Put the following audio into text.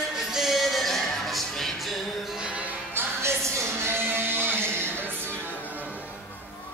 They say that I'm a stranger. I guess you'll never see no more.